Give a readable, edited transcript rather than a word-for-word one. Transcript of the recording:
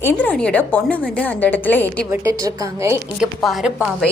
இந்திராணியோட பொண்ணை வந்து அந்த இடத்துல ஏற்றி விட்டுட்டு இருக்காங்க. இங்க பாரு பாவை,